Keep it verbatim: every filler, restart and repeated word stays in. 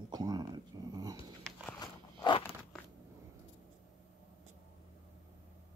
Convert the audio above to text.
Clearance. Uh,